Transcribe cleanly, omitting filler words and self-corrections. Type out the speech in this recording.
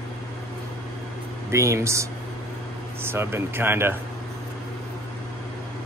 Beams. So I've been kind of